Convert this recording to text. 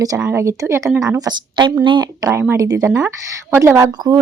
ಚೆನ್ನಾಗಾಗಿತ್ತು. ಯಾಕಂದರೆ ನಾನು ಫಸ್ಟ್ ಟೈಮ್ನೇ ಟ್ರೈ ಮಾಡಿದ್ದನ್ನು. ಮೊದಲು ಯಾವಾಗೂ.